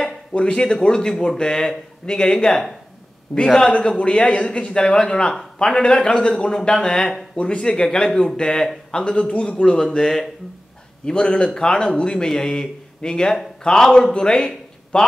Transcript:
ஒரு விஷயத்தை கொளுத்தி போட்டு நீங்கள் எங்க பீகார் இருக்கக்கூடிய எதிர்க்கட்சி தலைவராக சொன்னா 12 பேர் கழுத்து கொண்டு விட்டான்னு ஒரு விஷயத்தை கிளப்பி விட்டு அங்கிருந்து தூதுக்குழு வந்து இவர்களுக்கான உரிமையை நீங்கள் காவல்துறை.